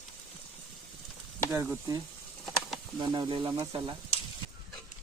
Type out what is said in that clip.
घरगुती बनवलेला मसाला.